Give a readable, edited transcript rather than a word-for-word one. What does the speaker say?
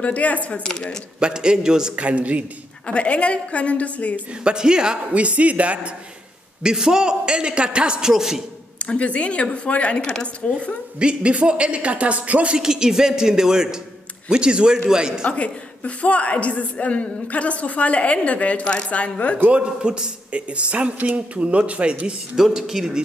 Oder der ist versiegelt. But angels can read. Aber Engel können das lesen. But here we see that before any catastrophe, Und wir sehen hier, bevor eine Katastrophe, before any catastrophic event in the world, which is worldwide, okay, bevor dieses katastrophale Ende weltweit sein wird, God puts something to notify this, don't kill this.